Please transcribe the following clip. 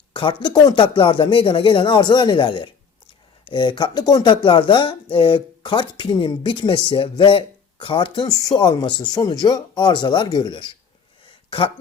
Kartlı kontaklarda meydana gelen arızalar nelerdir? Kartlı kontaklarda kart pilinin bitmesi ve kartın su alması sonucu arızalar görülür. Kartlı